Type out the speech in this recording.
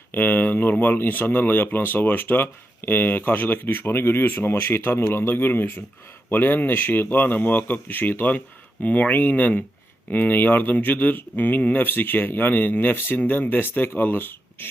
Normal insanlarla yapılan savaşta karşıdaki düşmanı görüyorsun ama şeytanla olan da görmüyorsun. Ve lenne şeytane, muhakkak şeytan muinen yardımcıdır min nefsike, yani nefsinden destek alır.